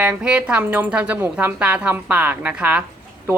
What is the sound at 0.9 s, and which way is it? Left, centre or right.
Speech, right.